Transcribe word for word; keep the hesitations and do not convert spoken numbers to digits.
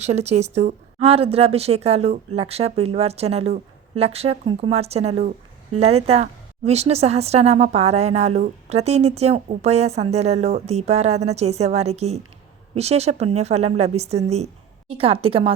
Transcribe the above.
చేస్తూ మహారుద్రాభిషేకాలు, లక్ష బిల్వార్చనలు, లక్ష కుంకుమార్చనలు, లలిత విష్ణు సహస్రనామ పారాయణాలు, ప్రతినిత్యం ఉభయ సంధ్యలలో దీపారాధన చేసేవారికి విశేష పుణ్యఫలం లభిస్తుంది. ఈ కార్తీక మాసం.